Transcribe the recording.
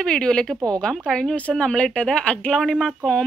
വീഡിയോയിലേക്ക് പോകാം. കഴിഞ്ഞ ദിവസം നമ്മളിട്ടത് അഗ്ലോണിമ.